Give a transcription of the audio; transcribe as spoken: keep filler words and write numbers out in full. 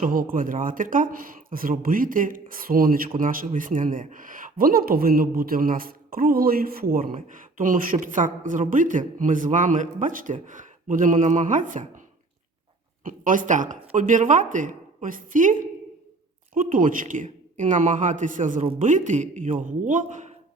Квадратика зробити сонечко наше весняне. Воно повинно бути у нас круглої форми, тому щоб так зробити, ми з вами, бачите, будемо намагатися ось так обірвати ось ці куточки і намагатися зробити його.